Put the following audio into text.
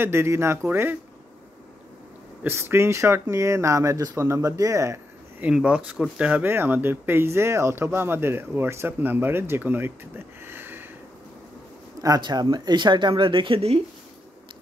দেরি না করে স্ক্রিনশট নিয়ে নাম, address, phone number দিয়ে ইনবক্স করতে হবে আমাদের পেজে অথবা আমাদের হোয়াটসঅ্যাপ নাম্বারে যে কোনো একটিতে। আচ্ছা, এই শাড়িটা আমরা রেখে দিই।